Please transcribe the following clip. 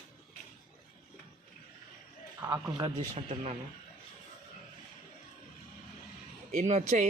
ఆకులు కట్ చేసినట్టున్నాను. ఎన్ని వచ్చాయి.